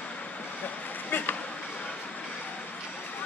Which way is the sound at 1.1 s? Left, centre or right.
Left.